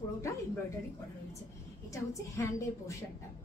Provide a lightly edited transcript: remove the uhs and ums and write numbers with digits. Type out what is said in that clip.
পুরোটা এমব্রয়ডারি করা রয়েছে। এটা হচ্ছে হ্যান্ডের পোর্শনটা।